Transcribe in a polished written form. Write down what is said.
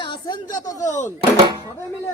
আছেন যতজন সবে মিলে।